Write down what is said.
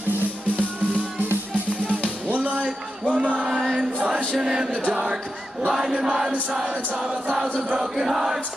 One light, one mind, flashing in the dark, blinded by the silence of a thousand broken hearts.